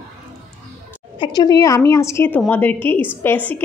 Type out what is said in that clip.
Actually আমি আজকে তোমাদেরকে স্পেসিফিক।